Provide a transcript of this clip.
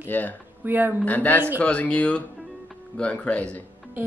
Yeah. We are moving. And that's causing you going crazy.